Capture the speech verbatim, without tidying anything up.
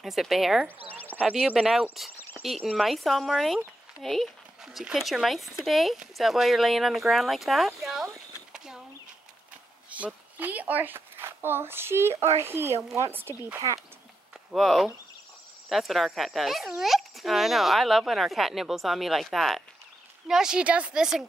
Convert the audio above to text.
Is it Bear? Have you been out eating mice all morning? Hey? Did you catch your mice today? Is that why you're laying on the ground like that? No. No. Well, he or, well, she or he wants to be pet. Whoa. That's what our cat does. It licked me. I know. I love when our cat nibbles on me like that. No, she does this and